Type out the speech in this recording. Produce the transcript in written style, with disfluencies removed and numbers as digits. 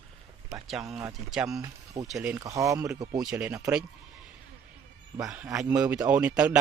បាទចង់ចិញ្ចឹមពូជជលេនក្រហមឬក៏ពូជជលេនអាហ្វ្រិកបាទអាចមើលវីដេអូនេះទៅ។